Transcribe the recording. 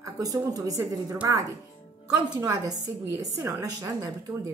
A questo punto vi siete ritrovati, continuate a seguire, se no lasciate andare, perché vuol dire